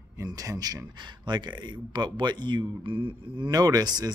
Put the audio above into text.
Intention. But what you notice is